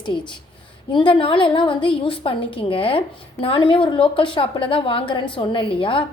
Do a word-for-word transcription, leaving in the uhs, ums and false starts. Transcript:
Wastage. இந்த நாளெல்லாம் வந்து யூஸ் பண்ணிக்கிங்க. நானுமே ஒரு லோக்கல் ஷாப்பில் தான் வாங்குறேன்னு சொன்னேன் இல்லையா?